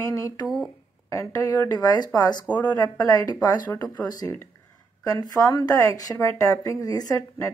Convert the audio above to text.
May need to enter your device passcode or Apple ID password to proceed. Confirm the action by tapping Reset.